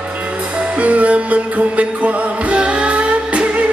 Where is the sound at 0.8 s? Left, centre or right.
Right.